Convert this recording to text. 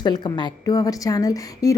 Welcome back to our channel. ఈ